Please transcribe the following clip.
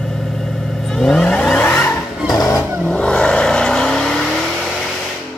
(no speech)